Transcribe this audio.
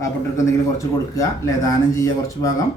പാവപ്പെട്ടവർക്ക് എന്തെങ്കിലും കുറച്ച് കൊടുക്കുക അല്ലേ, ദാനം ചെയ്യുക കുറച്ച് ഭാഗം.